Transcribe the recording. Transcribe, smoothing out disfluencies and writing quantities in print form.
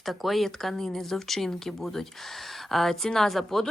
Такої тканини, з овчинки будуть. Ціна за подушку.